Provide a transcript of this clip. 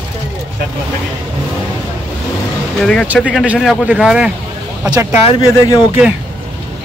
ये देखिए छत की कंडीशन आपको दिखा रहे हैं। अच्छा टायर भी देखिए ओके।